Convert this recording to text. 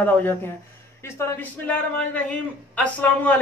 हो जाते हैं इस तरह। बिस्मिल्लाहिर्रहमानिर्रहीम, अस्सलाम।